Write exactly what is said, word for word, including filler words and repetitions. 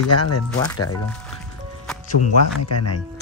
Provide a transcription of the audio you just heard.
Giá lên quá trời luôn, sung quá mấy cây này.